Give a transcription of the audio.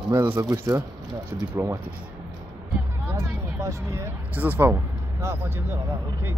Urmează să guști, da? Da. Ce diplomat ești. Ia zi, mă, faci mie. Ce să-ți fac, mă? Da, facem de ăla, da, ok.